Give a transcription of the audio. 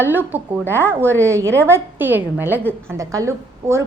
கல்லுப்பு கூட ஒரு 27 மிளகு, அந்த ஒரு.